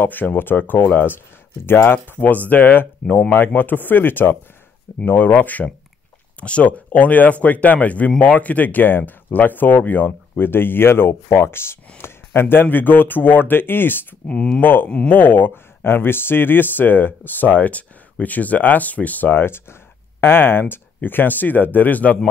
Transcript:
Eruption, what I call as gap was there, no magma to fill it up, no eruption. So only earthquake damage. We mark it again like Thorbjorn with the yellow box. And then we go toward the east more, and we see this site, which is the asterisk site, and you can see that there is not